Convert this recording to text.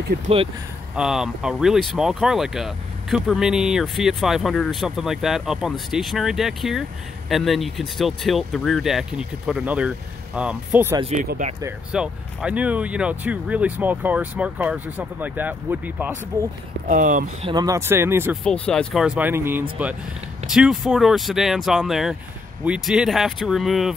Could put a really small car like a Cooper Mini or Fiat 500 or something like that up on the stationary deck here, and then you can still tilt the rear deck and you could put another full-size vehicle back there. So I knew, you know, two really small cars, smart cars or something like that would be possible. And I'm not saying these are full-size cars by any means, but two four-door sedans on there. We did have to remove